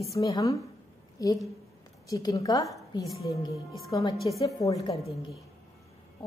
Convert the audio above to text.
इसमें हम एक चिकन का पीस लेंगे, इसको हम अच्छे से फोल्ड कर देंगे।